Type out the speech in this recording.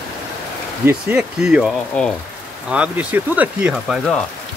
Descia aqui, ó, ó. A água descia tudo aqui, rapaz, ó.